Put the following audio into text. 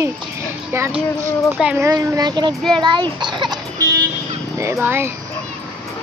यहाँ पे को कैमरा बना के रख दिया गाइस। बाय।